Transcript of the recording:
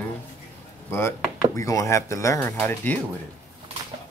But we gonna have to learn how to deal with it.